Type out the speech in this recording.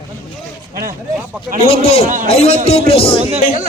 ಈ ಒಂದು 50 ಪ್ಲಸ್.